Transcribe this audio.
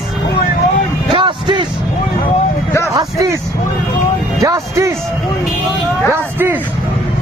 Justice, justice, justice, justice.